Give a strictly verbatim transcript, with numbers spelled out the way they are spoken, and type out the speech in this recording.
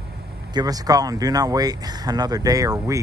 Give us a call and do not wait another day or week.